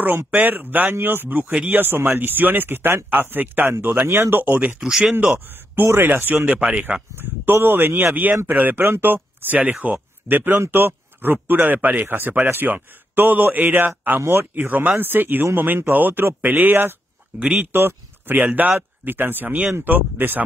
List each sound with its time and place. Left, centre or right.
0.0 s speech: right
4.1 s speech: right
4.6 s speech: centre
6.0 s speech: right
7.2 s speech: right
9.6 s speech: right
9.9 s speech: right
17.4 s speech: right
17.7 s speech: right
18.3 s speech: right